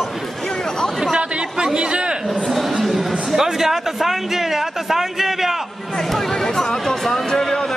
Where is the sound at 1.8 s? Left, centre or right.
Right.